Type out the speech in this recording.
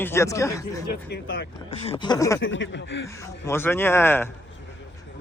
Dzieckiem? Jakimś dzieckiem tak. Może nie.